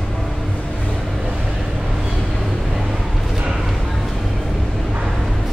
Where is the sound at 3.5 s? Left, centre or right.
Centre.